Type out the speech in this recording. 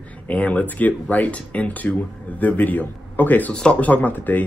And let's get right into the video. Okay, so the stock we're talking about today